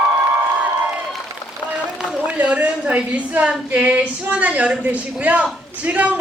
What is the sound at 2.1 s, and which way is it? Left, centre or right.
Speech, right.